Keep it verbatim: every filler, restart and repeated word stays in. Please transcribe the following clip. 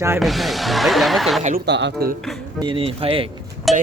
ใช่ไม่ใช่เฮ้ยเดี๋ยวให้เสร็จถ่ายรูปต่อเอาถือ นี่นี่พระเอกได้